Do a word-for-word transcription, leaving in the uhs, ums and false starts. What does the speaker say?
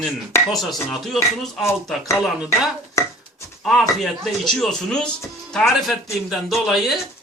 Posasını atıyorsunuz. Alta kalanı da afiyetle içiyorsunuz. Tarif ettiğimden dolayı.